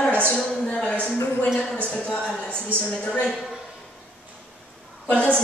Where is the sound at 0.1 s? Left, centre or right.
Left.